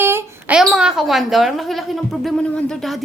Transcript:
Ayun mga ka-Wonder, ang laki-laki ng problema ni Wonder Daddy.